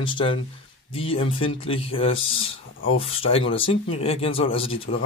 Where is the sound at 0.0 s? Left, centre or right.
Centre.